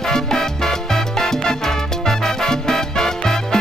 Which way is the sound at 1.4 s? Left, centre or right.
Centre.